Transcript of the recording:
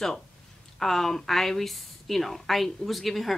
So I was giving her